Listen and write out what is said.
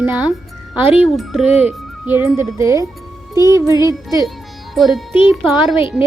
அறிவுற்று எழுந்துடுது. தீ விழித்து ஒரு தீ பார்வை.